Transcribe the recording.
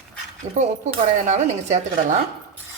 இப்போ உப்பு குறையனாலும் நீங்கள் சேர்த்துக்கிடலாம்.